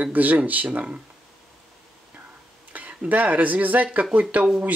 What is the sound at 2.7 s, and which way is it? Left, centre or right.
Speech, right.